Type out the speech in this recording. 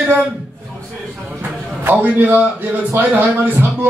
Auch in ihrer zweite Heimat ist Hamburg.